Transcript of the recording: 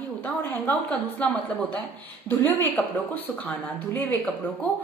होता है। और हैंग आउट का दूसरा मतलब होता है धुले हुए कपड़ों को सुखाना, धुले हुए कपड़ों को।